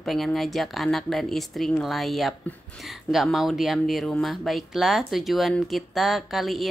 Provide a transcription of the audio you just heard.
Pengen ngajak anak dan istri ngelayap, nggak mau diam di rumah. Baiklah, tujuan kita kali